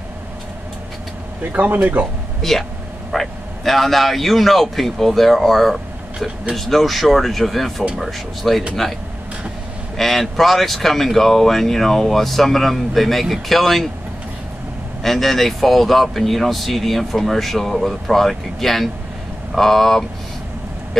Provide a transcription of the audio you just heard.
They come and they go. Yeah, right. Now you know, people, there's no shortage of infomercials late at night. And products come and go, and you know, some of them, they make a killing, and then they fold up, and you don't see the infomercial or the product again.